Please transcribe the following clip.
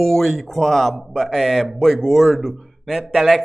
Boi, com a Boi Gordo, né? Telex.